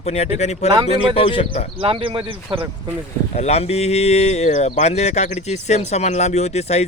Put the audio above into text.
पण या ठिकाणी फरक दोन्ही पाहू शकता. लांबीमध्ये बी फरक कमी. लांबी ही बांधलेल्या काकडीची सेम समान लांबी होती, साईज.